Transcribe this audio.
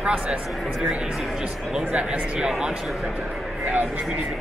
Process, it's very easy to just load that STL onto your printer, which we did with.